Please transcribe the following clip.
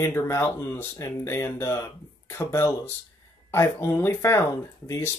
Intermountains and Cabela's. I've only found these.